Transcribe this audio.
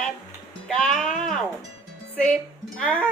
8 9 10